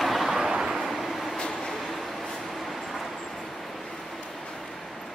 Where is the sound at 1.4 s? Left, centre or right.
Centre.